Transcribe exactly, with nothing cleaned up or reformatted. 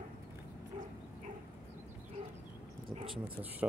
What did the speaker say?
Zobaczymy, co w środku.